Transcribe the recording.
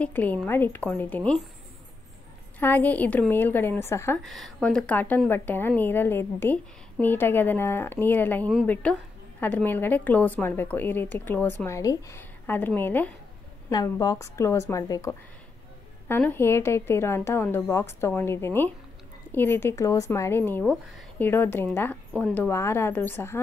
Clean ಮಾಡಿ ಇಟ್ಕೊಂಡಿದ್ದೀನಿ. ಹಾಗೆ ಇದ್ರ ಮೇಲ್ಗಡೆಯೂ ಸಹ ಒಂದು ಕಾಟನ್ ಬಟ್ಟೆನ ನೀರಲ್ಲಿ ಎದ್ದಿ ನೀಟಾಗಿ ಅದನ್ನು ನೀರೆಲ್ಲ ಹಿಂಡ್ಬಿಟ್ಟು ಅದ್ರ ಮೇಲ್ಗಡೆ ಕ್ಲೋಸ್ ಮಾಡಬೇಕು. ಈ ರೀತಿ ಕ್ಲೋಸ್ ಮಾಡಿ ಅದ್ರ ಮೇಲೆ ನಾವು ಬಾಕ್ಸ್ ಕ್ಲೋಸ್ ಮಾಡಬೇಕು. ನಾನು ಹೇರ್ ಟೈಟ್ ಇರೋ ಅಂಥ ಒಂದು ಬಾಕ್ಸ್ ತೊಗೊಂಡಿದ್ದೀನಿ. ಈ ರೀತಿ ಕ್ಲೋಸ್ ಮಾಡಿ ನೀವು ಇಡೋದ್ರಿಂದ ಒಂದು ವಾರ ಆದರೂ ಸಹ.